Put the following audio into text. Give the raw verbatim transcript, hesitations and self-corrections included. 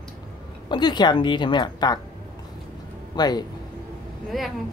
มันคือแขนดีแท้แม่ตากไว้ เรื่อง